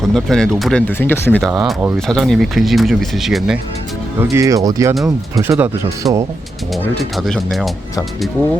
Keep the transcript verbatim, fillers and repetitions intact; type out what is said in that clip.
건너편에 노브랜드 생겼습니다. 어, 사장님이 근심이 좀 있으시겠네. 여기 어디야는 벌써 다 드셨어. 어, 일찍 다 드셨네요. 자, 그리고.